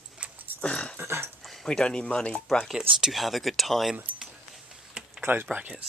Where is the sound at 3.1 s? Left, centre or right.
Centre.